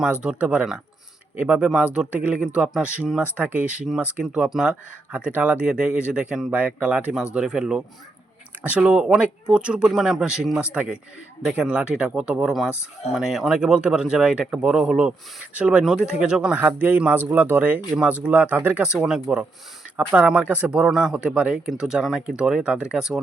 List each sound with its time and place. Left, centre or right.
0.0 s speech: centre
4.4 s speech: centre
4.7 s speech: centre
6.5 s speech: right
17.9 s speech: centre
19.0 s speech: centre
20.0 s speech: right; by 23.2 s centre